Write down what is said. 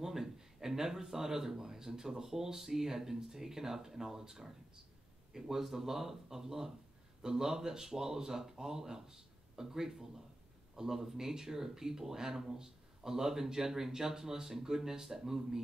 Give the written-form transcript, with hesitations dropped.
Woman, and never thought otherwise until the whole sea had been taken up in all its gardens. It was the love of love, the love that swallows up all else, a grateful love, a love of nature, of people, animals, a love engendering gentleness and goodness that moved me.